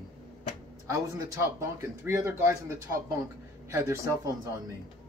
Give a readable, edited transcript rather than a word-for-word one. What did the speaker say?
I was in the top bunk, and three other guys in the top bunk had their cell phones on me.